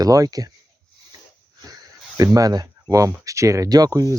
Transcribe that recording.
Лайки. Від мене вам щире дякую.